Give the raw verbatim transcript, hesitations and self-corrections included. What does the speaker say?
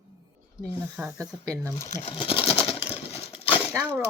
นี่นะคะก็จะเป็นน้ำแข็ง เก้า